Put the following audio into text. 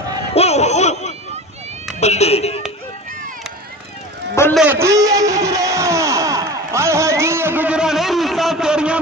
اوئے، اوئے، بلے۔ بلے جی ایہہ گجرا۔ ہائے ہائے جی ایہہ گجرا، نہیں ریساں تیریاں۔